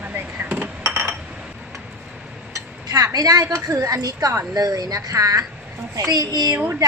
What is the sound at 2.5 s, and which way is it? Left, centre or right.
Dishes, right.